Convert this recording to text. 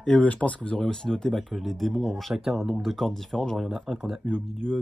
Et je pense que vous aurez aussi noté que les démons ont chacun un nombre de cornes différentes. Genre il y en a un qui en a une au milieu,